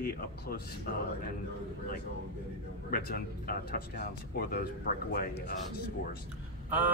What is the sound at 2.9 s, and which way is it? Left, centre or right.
Speech, left.